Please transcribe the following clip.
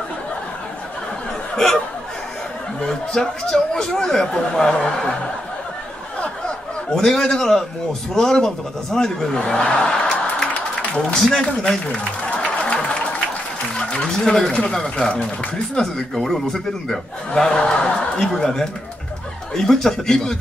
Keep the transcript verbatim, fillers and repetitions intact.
めちゃくちゃ面白いな、やっぱお前は本当に。お願いだからもうソロアルバムとか出さないでくれるよな。もう失いたくないんだよ。もう失いたくない。今日なんかさ、うん、やっぱクリスマスが俺を乗せてるんだよ。なるほど。イブがね。イブっちゃってる。イブ。